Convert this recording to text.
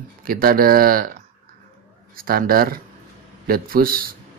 Kita ada standar dead fuse.